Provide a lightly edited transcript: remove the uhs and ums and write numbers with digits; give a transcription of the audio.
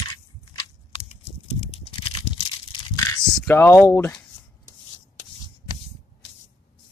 Scald.